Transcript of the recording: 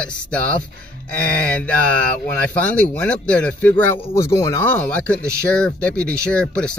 Stuff. And when I finally went up there to figure out what was going on, why couldn't the sheriff, deputy sheriff put a